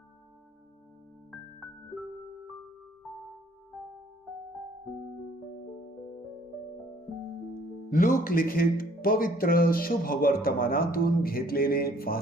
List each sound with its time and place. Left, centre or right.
1.3 s music: centre
7.9 s speech: left